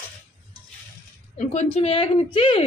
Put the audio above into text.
ఇంకొంచెం వేగనిచ్చి.